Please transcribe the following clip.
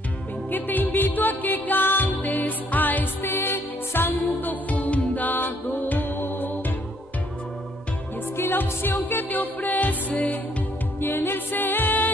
Ven que te invito a que cantes a este santo fundador. Y es que la opción que te ofrece tiene el